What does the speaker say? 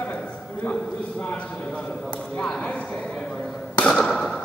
You smashed it. Yeah, nice.